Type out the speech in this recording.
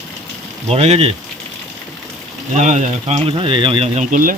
বড় হয়ে গেছে। এরকম করলে।